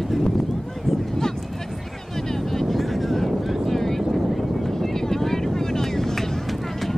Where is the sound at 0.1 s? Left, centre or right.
Centre.